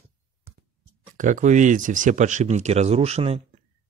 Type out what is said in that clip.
Как вы видите, все подшипники разрушены.